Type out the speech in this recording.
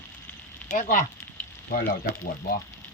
เอ๊ะก่อน ซอยเราจะขวดบ่